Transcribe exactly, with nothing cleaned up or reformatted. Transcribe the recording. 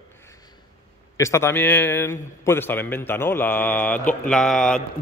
Esta también puede estar en venta, ¿no? La, la.